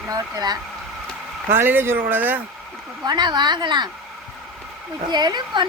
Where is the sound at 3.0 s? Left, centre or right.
Right.